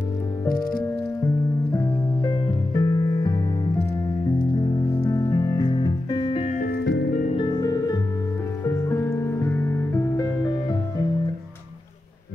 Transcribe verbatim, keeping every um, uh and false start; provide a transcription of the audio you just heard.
(no speech)